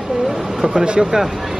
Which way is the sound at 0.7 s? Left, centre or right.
Right.